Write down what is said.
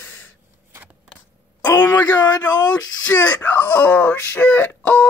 Oh my god! Oh shit! Oh shit! Oh!